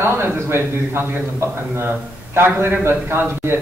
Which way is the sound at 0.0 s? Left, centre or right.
Right.